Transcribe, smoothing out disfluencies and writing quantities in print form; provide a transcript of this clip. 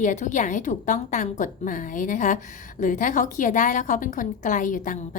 ลียร์ทุกอย่างให้ถูกต้องตามกฎหมายนะคะ หรือถ้าเขาเคลียร์ได้แล้วเขาเป็นคนไกลอยู่ต่าง